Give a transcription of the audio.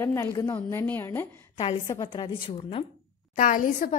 നൽകുന്ന ഒന്ന് തന്നെയാണ് താലീസപത്രാദി ചൂർണം. താലീസ.